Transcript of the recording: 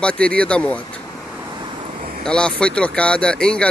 Bateria da moto. Ela foi trocada em